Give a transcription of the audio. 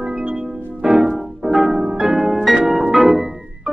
(no speech)